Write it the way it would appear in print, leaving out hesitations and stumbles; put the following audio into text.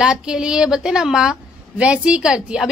औलाद के लिए बोलते ना माँ वैसी ही करती है। अब।